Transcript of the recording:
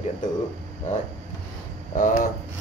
Điện tử. Đấy.